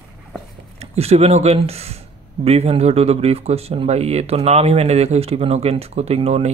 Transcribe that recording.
Stephen Hawkins, brief answer to the brief question. भाई ये तो नाम ही मैंने देखा स्टीफन हॉकिंस को, तो इग्नोर नहीं।